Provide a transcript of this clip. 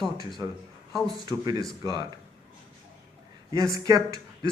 Thought to yourself, how stupid is God? He has kept this.